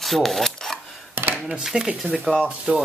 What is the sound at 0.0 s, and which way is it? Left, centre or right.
Filing, centre.